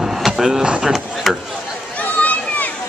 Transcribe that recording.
Mr.